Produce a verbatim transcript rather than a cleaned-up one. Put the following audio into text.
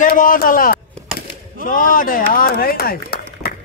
बहुत आला शॉट है यार, वेरी नाइस।